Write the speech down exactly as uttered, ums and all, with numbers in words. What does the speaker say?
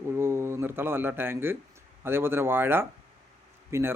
നിർത്താനുള്ള നല്ല ടാങ്ക്, അതേപോലെ തന്നെ വാഴ, പിന്നെ.